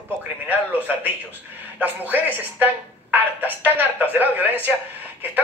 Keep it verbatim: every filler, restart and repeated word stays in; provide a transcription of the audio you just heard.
Criminal Los Ardillos. Las mujeres están hartas, tan hartas de la violencia que están